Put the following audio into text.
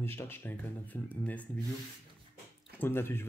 Die Stadt stellen können, dann im nächsten Video. Und natürlich.